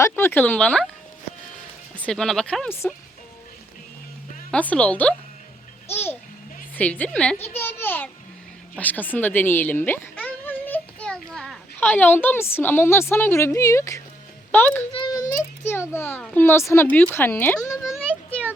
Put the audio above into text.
Bak bakalım bana. Asel, bana bakar mısın? Nasıl oldu? İyi. Sevdin mi? Gidelim. Başkasını da deneyelim bir. Ben bunu istiyorum. Hala onda mısın? Ama onlar sana göre büyük. Bak. Ben bunu istiyorum. Bunlar sana büyük anne. Ama bunu istiyorum.